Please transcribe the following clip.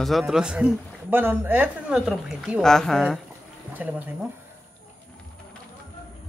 Nosotros. Bueno, este es nuestro objetivo. Ajá. Échale más limón.